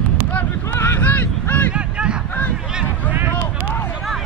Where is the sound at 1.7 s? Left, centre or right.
Centre.